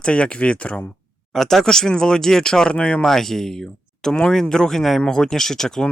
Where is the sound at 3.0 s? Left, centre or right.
Centre.